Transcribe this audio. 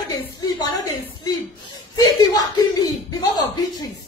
Dey sleep, I no dey sleep. Titi wan kill me because of Beatrice.